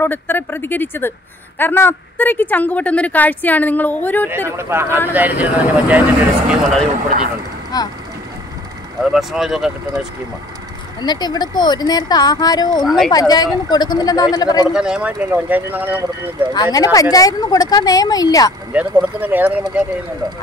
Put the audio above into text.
ഇത്ര പ്രതികരിച്ചത്. കാരണം അത്രയ്ക്ക് ചങ്കുപൊട്ടുന്നൊരു കാഴ്ചയാണ് നിങ്ങൾ ഓരോരുത്തരും. അതിദാരിദ്ര്യം എന്ന് പറഞ്ഞ പഞ്ചായത്തിന്റെ ഒരു സ്കീമുണ്ട്, അത് ഉൾപ്പെടുത്തിയിട്ടുണ്ട്. അത് ഭക്ഷണവും ഇതൊക്കെ കിട്ടുന്ന ഒരു സ്കീമാണ്. എന്നിട്ട് ഇവിടേക്ക് ഒരു നേരത്തെ ആഹാരമോ ഒന്നും പഞ്ചായത്തിൽ നിന്ന് കൊടുക്കുന്നില്ലെന്നാണല്ലോ പറയുന്നത്. നിയമമായിട്ടില്ലല്ലോ, പഞ്ചായത്തിൽ നിന്ന് അങ്ങനെ കൊടുക്കുന്നില്ല. അങ്ങനെ പഞ്ചായത്തിൽ നിന്ന് കൊടുക്കാൻ നിയമമില്ല. പഞ്ചായത്ത് കൊടുക്കുന്നില്ല. ഏതെങ്കിലും പഞ്ചായത്ത് ചെയ്യുന്നുണ്ടോ?